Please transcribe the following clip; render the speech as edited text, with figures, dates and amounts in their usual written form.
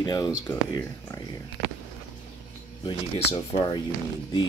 Those go here, right here. When you get so far, you need